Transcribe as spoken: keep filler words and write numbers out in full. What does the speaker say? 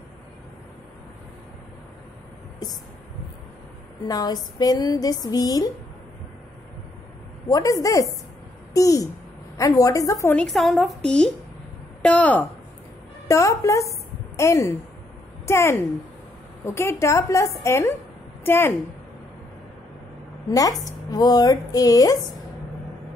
Now spin this wheel. What is this? T. And what is the phonic sound of T? T. T plus N. Ten. Okay, T plus N, ten. Next word is